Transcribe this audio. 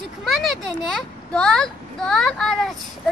Çıkma nedeni doğal araç.